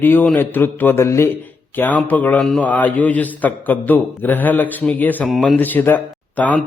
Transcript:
ನೇತೃತ್ವದಲ್ಲಿ ಕ್ಯಾಂಪ್ಗಳನ್ನು ಆಯೋಜಿಸತಕ್ಕದ್ದು. ಗೃಹಲಕ್ಷ್ಮಿಗೆ ಸಂಬಂಧಿಸಿದ.